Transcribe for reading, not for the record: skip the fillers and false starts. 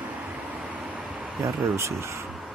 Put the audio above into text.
Y a reducir.